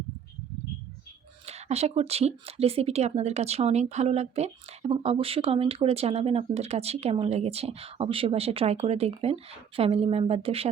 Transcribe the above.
আশা করছি রেসিপিটি আপনাদের কাছে অনেক ভালো লাগবে এবং অবশ্যই কমেন্ট করে জানাবেন আপনাদের কাছে কেমন লেগেছে। অবশ্যই বাসায় ট্রাই করে দেখবেন ফ্যামিলি মেম্বারদের সাথে।